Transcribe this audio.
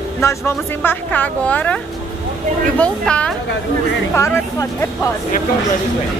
Nós vamos embarcar agora e voltar para o Epcot. Epcot.